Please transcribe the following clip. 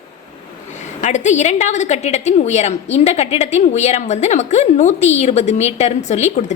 அடுத்து இரண்டாவது கட்டிடத்தின் உயரம். இந்த கட்டிடத்தின் உயரம் வந்து நமக்கு 120 மீட்டர்னு சொல்லி கொடுத்துட்டாங்க.